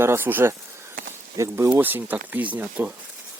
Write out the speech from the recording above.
Зараз уже якби осінь так пізня, то.